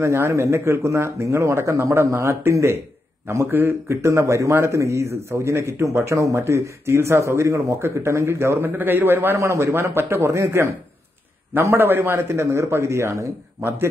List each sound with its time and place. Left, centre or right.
0.0 s speech: right
11.6 s speech: right
13.6 s speech: right